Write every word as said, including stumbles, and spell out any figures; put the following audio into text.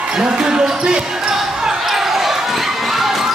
Last two for three.